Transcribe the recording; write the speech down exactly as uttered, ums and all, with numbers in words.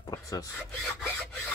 Процес.